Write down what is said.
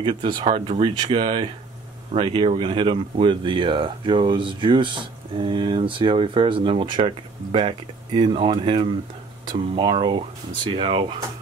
Get this hard to reach guy right here. We're gonna hit him with the Joe's Juice and see how he fares, and then we'll check back in on him tomorrow and see how